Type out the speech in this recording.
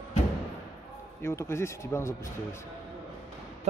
И вот только здесь у тебя она запустилась.